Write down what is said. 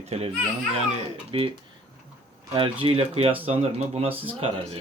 Televizyonun. Yani bir LG ile kıyaslanır mı? Buna siz karar verin.